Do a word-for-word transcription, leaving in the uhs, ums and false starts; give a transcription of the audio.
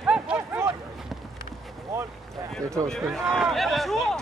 Det er to spil.